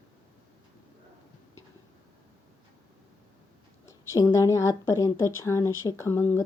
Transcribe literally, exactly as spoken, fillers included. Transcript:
शेंगदाणे आतपर्यंत छान असे खमंग.